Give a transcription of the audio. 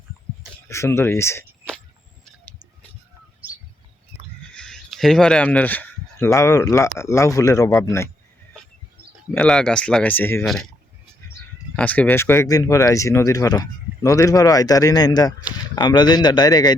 সুন্দর হয়েছে। সেইবারে আপনার লাউ লাউ ফুলের অভাব নাই, মেলা গাছ লাগাইছে সেইবারে। আজকে বেশ কয়েকদিন পরে আইছি নদীর পারও। নদীর পারও আইতারি না ইন্দা, আমরা যে ইন্দা ডাইরেক্ট।